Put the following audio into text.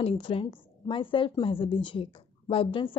Morning friends, myself Mehzabeen Shaikh, Vibrant.